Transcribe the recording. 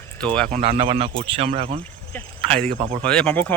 তো এখন রান্না বান্না করছি আমরা এখন। আর এদিকে পাঁপড় খাওয়া, পাঁপড় খাওয়া।